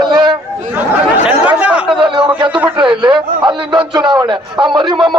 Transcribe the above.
ಚನ್ನಪಟ್ಟಣದಲ್ಲಿ ಇವರು ಗೆದ್ದು ಬಿಟ್ರೆ ಇಲ್ಲಿ, ಅಲ್ಲಿ ಇನ್ನೊಂದು ಚುನಾವಣೆ. ಆ ಮರಿಮಮ್ಮ.